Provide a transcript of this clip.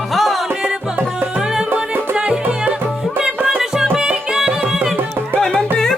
মনের বদল মনে চাহিয়া বিফল সবই গেল। বেইমান।